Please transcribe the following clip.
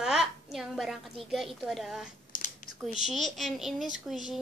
Yang barang ketiga itu adalah squishy, and ini squishy.